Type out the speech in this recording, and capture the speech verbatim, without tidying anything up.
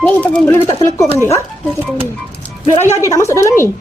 Ni kita punya. Boleh letak telekung adik, ha? Ni kita punya. Duit raya adik tak masuk dalam ni?